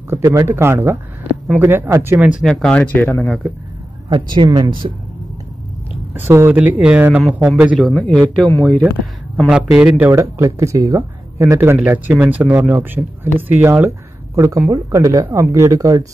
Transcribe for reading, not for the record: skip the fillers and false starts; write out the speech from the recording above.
കൃത്യമായിട്ട് കാണുക. നമുക്ക് ഞാൻ അച്ചീവ്മെൻറ്റ്സ് ഞാൻ കാണിച്ചു തരാം നിങ്ങൾക്ക്. അച്ചീവ്മെൻറ്റ്സ്. സോ ഇതിൽ നമ്മൾ ഹോം പേജിൽ വന്ന് ഏറ്റവും മുകളിൽ നമ്മൾ ആ പേരിന്റെ അവിടെ ക്ലിക്ക് ചെയ്യുക. എന്നിട്ട് കണ്ടില്ല അച്ചീവ്മെൻറ്റ്സ് എന്ന് പറഞ്ഞ ഓപ്ഷൻ, അതിൽ സി ആൾ കൊടുക്കുമ്പോൾ കണ്ടില്ല അപ്ഗ്രേഡ് കാർഡ്സ്.